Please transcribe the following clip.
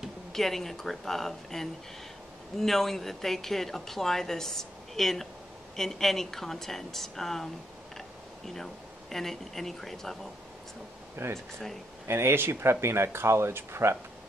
Getting a grip of and knowing that they could apply this in any content, and in any grade level. So Good. It's exciting. And ASU Prep being a college prep